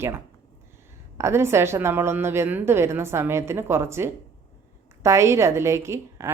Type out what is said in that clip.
അതിനുശേഷം നമ്മളൊന്ന് വെന്ത് വരുന്ന സമയത്തിന് കുറച്ച് തൈര് അതിലേക്ക്.